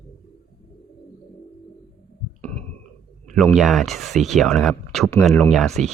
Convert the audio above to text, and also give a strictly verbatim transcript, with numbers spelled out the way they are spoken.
ลงยาสีเขียวนะครับ ชุบเงินลงยาสี